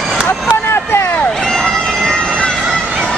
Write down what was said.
Have fun out there!